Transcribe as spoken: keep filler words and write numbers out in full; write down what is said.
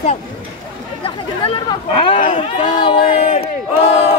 إحنا جبنا الأربع. عنتاوي.